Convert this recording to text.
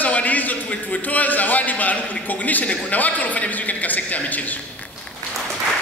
Zawadi hizo tutoe zawadi maalum recognition na watu waliofanya vizuri katika sekta ya michezo.